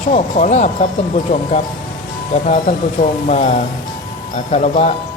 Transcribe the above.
โชคขอลาภครับท่านผู้ชมครับ จะพาท่านผู้ชมมา คารวะ